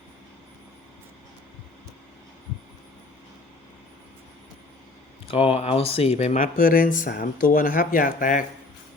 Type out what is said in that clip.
ก็เอา 4 ไปมัดเพื่อเล่น 3 ตัวนะครับ อยากแตก